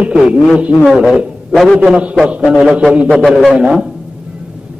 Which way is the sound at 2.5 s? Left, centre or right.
Centre.